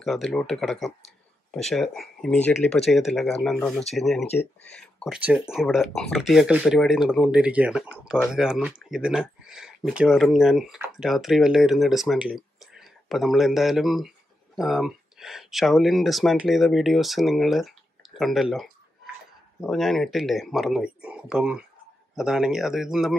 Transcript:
അതിലോട്ട് കടക്കാം. പക്ഷേ ഇമ്മീഡിയറ്റ്ലി ഇപ്പോൾ ചെയ്യത്തില്ല. കാരണം എന്താണെന്ന് വെച്ച് കഴിഞ്ഞാൽ എനിക്ക് കുറച്ച് ഇവിടെ വൃത്തിയാക്കൽ പരിപാടി നടന്നുകൊണ്ടിരിക്കുകയാണ്. അപ്പോൾ അത് കാരണം ഇതിനെ മിക്കവാറും ഞാൻ രാത്രി വല്ലതും ഇരുന്ന് ഡിസ്മാൻറ്റിൽ ചെയ്യും. അപ്പോൾ നമ്മളെന്തായാലും ഷാവോലിൻ ഡിസ്മാൻറ്റിൽ ചെയ്ത വീഡിയോസ് നിങ്ങൾ കണ്ടല്ലോ. അപ്പോൾ ഞാൻ ഇട്ടില്ലേ, മറന്നുപോയി. അപ്പം അതാണെങ്കിൽ അത് ഇതും തമ്മിൽ.